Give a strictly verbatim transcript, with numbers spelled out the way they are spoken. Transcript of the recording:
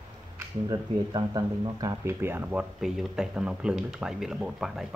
យើងរឹតវាឲ្យតឹងតឹងតិចមកការពារពីអនុវត្តពេលយកតេស្តទៅនៅភ្លើងទៅខ្លាចវារបូតប៉ះដៃ។